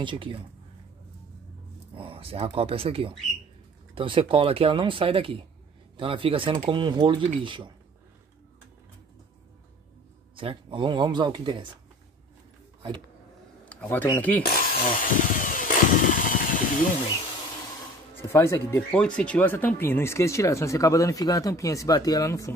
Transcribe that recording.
Aqui, ó. Ó, serra copa é essa aqui, ó. Então você cola aqui, ela não sai daqui. Então ela fica sendo como um rolo de lixo, ó. Certo? Vamos ao que interessa. Aí, agora tá vendo aqui? Ó. Aqui vira um rolo. Você faz isso aqui. Depois que você tirou essa tampinha, não esqueça de tirar, senão você acaba dando ficar na tampinha, se bater ela no fundo.